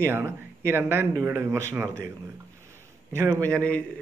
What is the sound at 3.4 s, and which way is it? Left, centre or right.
Speech, left.